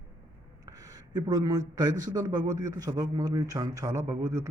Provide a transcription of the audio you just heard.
ఇప్పుడు మనం ద్వైత సిద్ధాంత భగవద్గీత చదవక ముందు మేము చాలా భగవద్గీత.